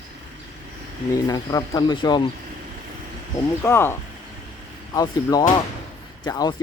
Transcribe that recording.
นี่นะครับท่านผู้ชม ผมก็ เอา10ล้อ จะเอา